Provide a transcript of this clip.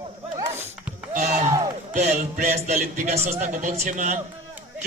बल प्रयास दलित विकास संस्थाको पक्षमा।